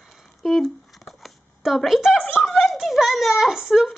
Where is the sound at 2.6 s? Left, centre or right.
Centre.